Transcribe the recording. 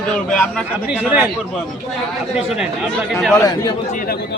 আপনি আপনার সাথে কেন রাগ করবো আমি? আপনি শোনেন, আপনাকে যে আমরা বলেন। খুলে বলছি এটা কোথাও।